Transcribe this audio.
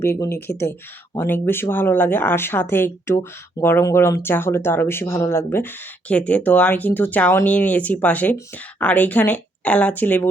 বেগুনি খেতে অনেক বেশি ভালো লাগে, আর সাথে একটু গরম গরম চা হলে তো আরও বেশি ভালো লাগবে খেতে। তো আমি কিন্তু চাও নিয়ে নিয়েছি পাশে। আর এইখানে এলাচি লেবু।